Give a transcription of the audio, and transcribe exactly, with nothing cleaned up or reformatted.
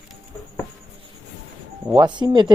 वाशिम येथे.